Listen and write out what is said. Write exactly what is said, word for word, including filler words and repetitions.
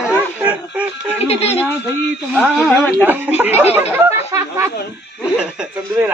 ના ભાઈ, તમે.